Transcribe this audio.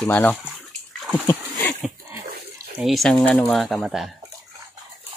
Mano. May isang ano mga kamata.